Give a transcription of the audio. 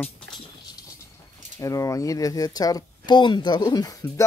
El albañil hacía echar punta uno.